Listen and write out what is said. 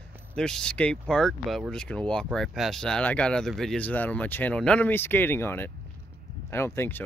There's a skate park, but we're just gonna walk right past that. I got other videos of that on my channel. None of me skating on it. I don't think so.